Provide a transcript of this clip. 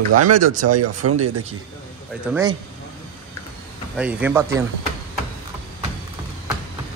Ai, meu Deus do céu, aí, ó, foi um dedo aqui. Aí também? Aí, vem batendo.